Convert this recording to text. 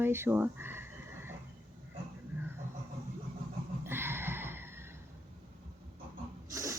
শোয়া।